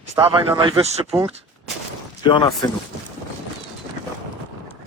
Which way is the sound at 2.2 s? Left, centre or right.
Centre.